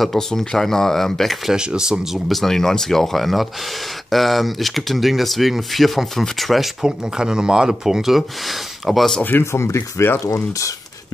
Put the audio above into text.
Halt doch so ein kleiner Backflash ist und so ein bisschen an die 90er auch erinnert. Ich gebe dem Ding deswegen 4 von 5 Trash-Punkten und keine normale Punkte. Aber es ist auf jeden Fall ein Blick wert und